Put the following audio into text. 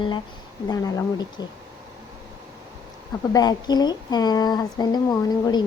ഇതാണല്ലോ മുടിക്ക്. അപ്പോൾ ബാക്കിൽ ഹസ്ബൻഡും മോനും കൂടി.